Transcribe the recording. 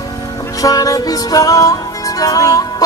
I'm trying to be strong, strong.